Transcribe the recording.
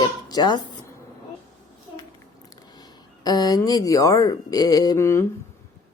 Yapacağız. Ne diyor?